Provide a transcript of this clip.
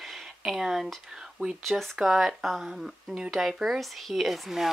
And we just got new diapers. He is now